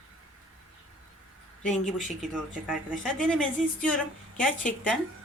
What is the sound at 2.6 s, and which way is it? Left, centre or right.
A woman's voice, centre.